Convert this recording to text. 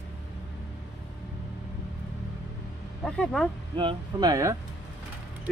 Ja, geef maar. Ja, voor mij hè?